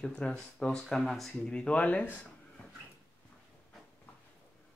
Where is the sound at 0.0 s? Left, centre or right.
Centre.